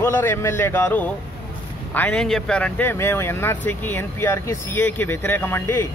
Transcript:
Rural MLA గారు ఆయన ఏం చెప్పారంటే, మేము ఎన్ఆర్సీకి, ఎన్పిఆర్కి, సిఏకి వ్యతిరేకమండి.